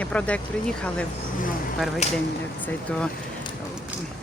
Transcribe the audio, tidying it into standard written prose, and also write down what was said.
Правда, як приїхали, ну, перший день цей, то.